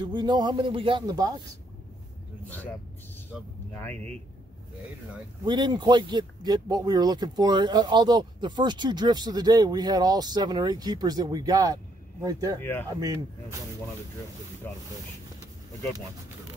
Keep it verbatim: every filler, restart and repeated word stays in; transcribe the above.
Do we know how many we got in the box? Seven, seven, nine, eight. Yeah, eight or nine. We didn't quite get, get what we were looking for, uh, although the first two drifts of the day, we had all seven or eight keepers that we got right there. Yeah. I mean, There was only one other drift that we caught a fish. A good one.